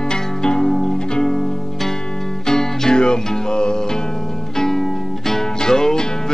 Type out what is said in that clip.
Chưa mờ dấu.